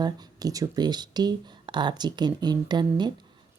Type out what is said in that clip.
কিছু পেস্ট্রি আর chicken internet.